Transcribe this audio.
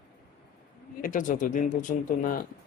এটা যতদিন পর্যন্ত না।